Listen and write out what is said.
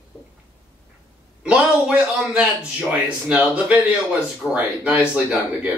Well, on that joyous note, the video was great. Nicely done again.